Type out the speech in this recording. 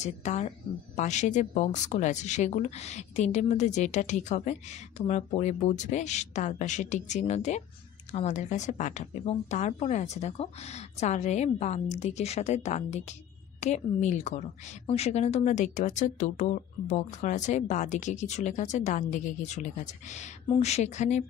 তার পাশে যে বক্সগুলো আছে সেগুলো তিনটের মধ্যে যেটা ঠিক হবে তোমরা পড়ে বুঝবে, তার পাশে টিক চিহ্ন দিয়ে আমাদের কাছে পাঠাবে। এবং তারপরে আছে দেখো চারে বাম দিকের সাথে ডান দিককে মিল করো, এবং সেখানে তোমরা দেখতে পাচ্ছ দুটো বক্স করা আছে, বাঁ দিকে কিছু লেখা আছে, ডান দিকে কিছু লেখা আছে, এবং সেখানে।